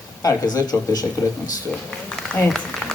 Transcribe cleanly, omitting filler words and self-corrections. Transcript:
Herkese çok teşekkür etmek istiyorum. Evet.